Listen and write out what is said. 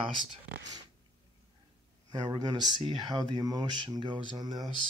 Now we're going to see how the emulsion goes on this.